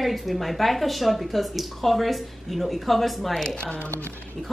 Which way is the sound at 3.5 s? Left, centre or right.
Left.